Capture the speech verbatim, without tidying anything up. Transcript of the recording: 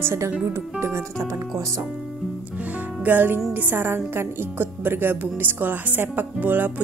Sedang duduk dengan tatapan kosong. Galing disarankan ikut bergabung di sekolah sepak bola.